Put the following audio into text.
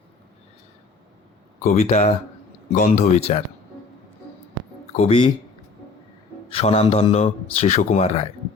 কবিতা গন্ধবিচার। কবি স্বনামধন্য শ্রী সুকুমার রায়।